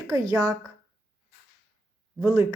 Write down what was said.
Як велика.